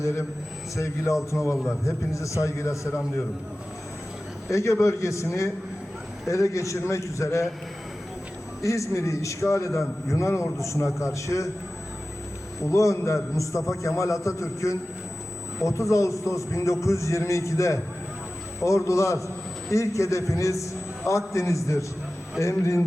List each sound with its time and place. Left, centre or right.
0.8 s a man's voice: left
4.5 s a man's voice: left
8.6 s a man's voice: left
12.7 s a man's voice: left